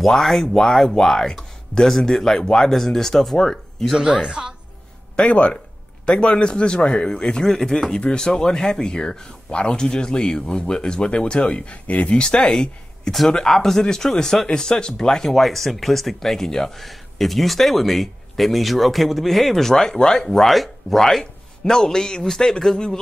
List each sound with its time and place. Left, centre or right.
0.0 s speech: centre
4.0 s a woman's voice: centre
5.1 s speech: left